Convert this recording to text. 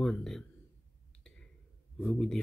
Then will be.